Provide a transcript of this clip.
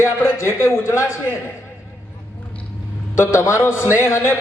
આપણે જે કંઈ ઉજળા છીએ ને, તો તમારો સ્નેહ અને